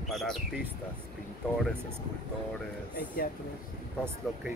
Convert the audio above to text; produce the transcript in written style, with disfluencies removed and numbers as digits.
Para artistas, pintores, escultores. Hay teatros. Entonces lo que